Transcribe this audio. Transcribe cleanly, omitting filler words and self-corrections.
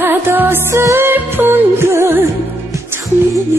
더 슬픈 건.